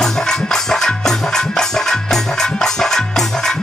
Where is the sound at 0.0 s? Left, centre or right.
Centre.